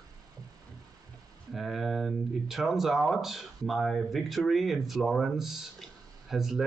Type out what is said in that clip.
And it turns out my victory in Florence has led